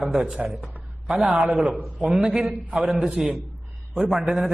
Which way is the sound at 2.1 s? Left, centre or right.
Centre.